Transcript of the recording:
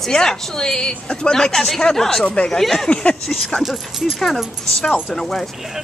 He's actually not that big a dog. That's what makes his head look so big, I think. He's kind of svelte in a way.